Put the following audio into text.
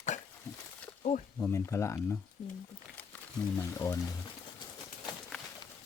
โอ้ย บ่แม่นพระลานเนาะ มือใหม่อ่อนเลยครับ